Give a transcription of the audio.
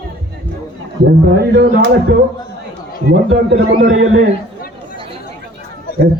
S, 5-4, 1 ಅಂಕದ ಮುನ್ನಡೆಯಲ್ಲಿ. S.